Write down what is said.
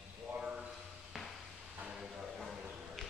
Water, and in the living area.